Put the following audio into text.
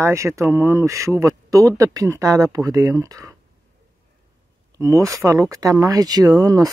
Laje tomando chuva, toda pintada por dentro. O moço falou que tá mais de ano.